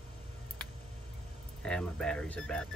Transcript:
And my battery's about